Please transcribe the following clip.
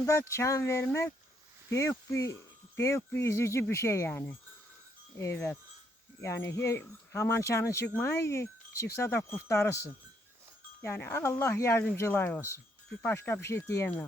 Da çan vermek büyük bir üzücü bir şey yani. Evet. Yani haman çanın çıkmayı çıksa da kurtarırsın. Yani Allah yardımcılar olsun. Bir başka bir şey diyemem.